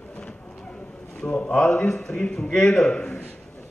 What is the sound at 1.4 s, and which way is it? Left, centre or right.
A man's voice, left.